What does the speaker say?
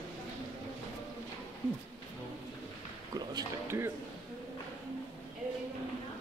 Goede architectuur.